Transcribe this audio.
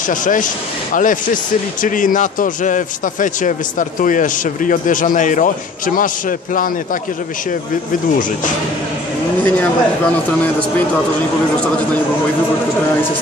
26, ale wszyscy liczyli na to, że w sztafecie wystartujesz w Rio de Janeiro. Czy masz plany takie, żeby się wydłużyć? Nie, nie mam takich planów, trenuję do sprintu, a to, że nie pobiegłem w sztafecie, to nie był mój wybór, tylko trenerski.